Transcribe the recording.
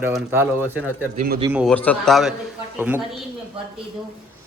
ચાલો, હવે છે ને અત્યારે ધીમો ધીમો વરસાદ તો આવે. કરીને મેં ભરી દીધું.